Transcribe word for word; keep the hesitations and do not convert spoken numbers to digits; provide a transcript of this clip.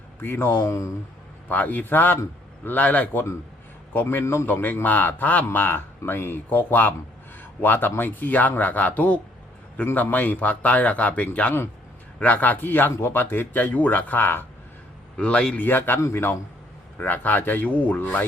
พี่น้องภาคอีสานหลายๆคนก็เมนน้มตองเด้งมาถามมาในข้อความ ว่าทำไมขี้ยางราคาถูกถึงทำไมภาคใต้ราคาเป็นจัง ราคาขี้ยางทั่วประเทศจะอยู่ราคา ไล่เลี่ยกันพี่น้อง ราคาจะอยู่ไล่